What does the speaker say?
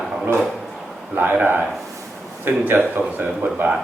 ของโลกหลายราย ซึ่งจะส่งเสริมบทบาท